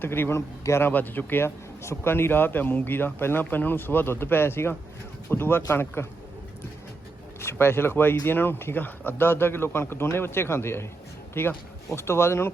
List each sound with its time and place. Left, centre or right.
0.0 s speech: left
0.3 s a man's voice: left
0.8 s speech: left
7.4 s speech: left